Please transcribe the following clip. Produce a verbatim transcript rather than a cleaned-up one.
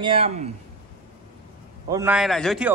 Anh em, hôm nay lại giới thiệu.